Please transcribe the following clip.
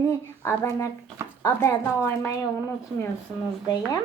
Abone olmayı unutmuyorsunuz diyeyim.